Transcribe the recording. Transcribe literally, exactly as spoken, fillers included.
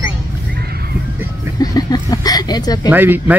It's okay. Maybe, maybe.